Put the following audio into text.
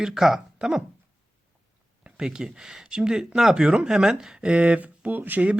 K. Tamam. Peki. Şimdi ne yapıyorum? Hemen bu şeyi